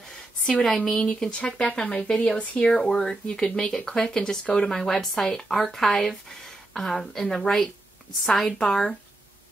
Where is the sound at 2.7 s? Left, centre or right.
Centre.